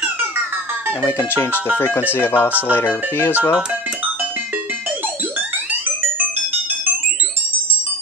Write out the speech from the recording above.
And we can change the frequency of oscillator B as well.